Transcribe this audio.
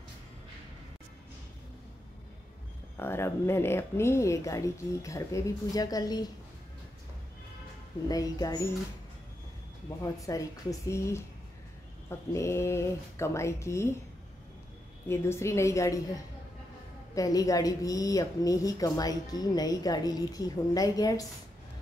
और अब मैंने अपनी ये गाड़ी की घर पे भी पूजा कर ली। नई गाड़ी, बहुत सारी खुशी अपने कमाई की। ये दूसरी नई गाड़ी है, पहली गाड़ी भी अपनी ही कमाई की नई गाड़ी ली थी, हुंडई गेट्स।